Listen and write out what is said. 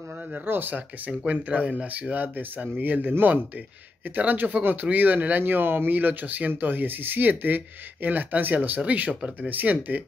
Manuel de Rosas, que se encuentra en la ciudad de San Miguel del Monte. Este rancho fue construido en el año 1817 en la estancia Los Cerrillos, perteneciente